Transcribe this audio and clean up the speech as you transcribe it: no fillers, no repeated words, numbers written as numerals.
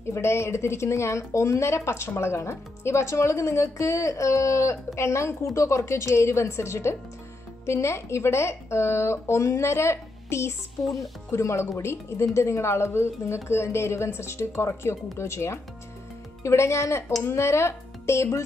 ഇവിടെ എടുത്തിരിക്കുന്ന ഞാൻ 1.5 പച്ചമുളകാണ്. ഈ പച്ചമുളക് നിങ്ങൾക്ക് എണ്ണം കൂട്ടുകയോ കുറയ്ക്കുകയോ ചെയ്യാം എരിവനുസരിച്ചിട്ട്. പിന്നെ ഇവിടെ 1.5 ടീസ്പൂൺ കുരുമുളക് പൊടി. ഇതിന്റെ നിങ്ങളുടെ അളവ് നിങ്ങൾക്ക് അതിന്റെ എരിവനുസരിച്ചിട്ട് കുറയ്ക്കുകയോ കൂട്ടുകയോ ചെയ്യാം. ഇവിടെ ഞാൻ 1.5 ടേബിൾ